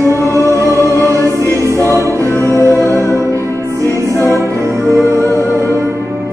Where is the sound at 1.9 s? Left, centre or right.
Right.